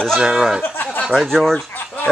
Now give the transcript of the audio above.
Isn't that right? Right, George?